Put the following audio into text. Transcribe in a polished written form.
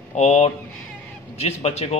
और जिस बच्चे को।